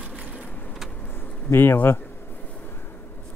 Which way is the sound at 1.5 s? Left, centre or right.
Left.